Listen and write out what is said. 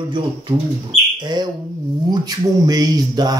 De outubro é o último mês da